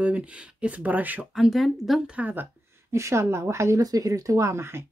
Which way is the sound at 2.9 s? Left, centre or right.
Right.